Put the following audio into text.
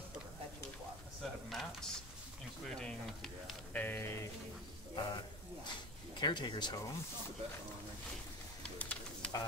At 2 o'clock. A set of maps, including a caretaker's home.